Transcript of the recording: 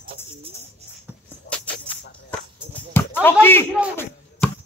Toki.